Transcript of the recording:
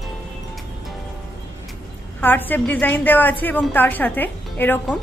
Heart shape design দেওয়া আছে এবং তার সাথে এরকম।